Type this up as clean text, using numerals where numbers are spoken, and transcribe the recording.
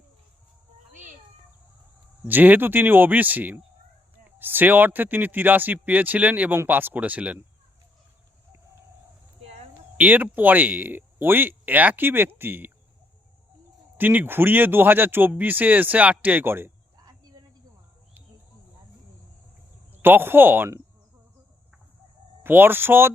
যেহেতু তিনি ওবিসি, সে অর্থে তিনি 83 পেয়েছিলেন এবং পাস করেছিলেন। এরপরে ওই একই ব্যক্তি তিনি ঘুরিয়ে 2024-এ এসে আরটিআই করে। তখন পর্ষদ।